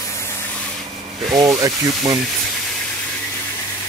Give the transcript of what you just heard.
The all equipment.